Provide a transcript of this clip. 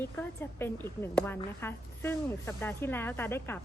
นี่ก็จะเป็นอีกหนึ่งวันนะคะ ซึ่งสัปดาห์ที่แล้วตาได้กลับ